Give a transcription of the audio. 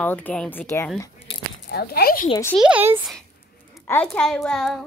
Old games again. Okay, here she is. Okay, well.